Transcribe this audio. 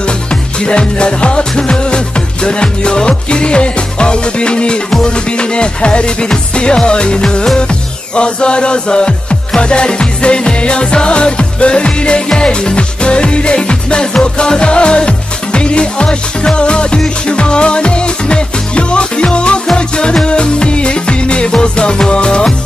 Gidenler haklı, dönen yok geriye. Al birini vur birine, her birisi aynı. Azar azar kader bize ne yazar? Böyle gelmiş böyle gitmez o kadar. Beni aşka düşman etme, yok yok canım, niyetimi bozamam.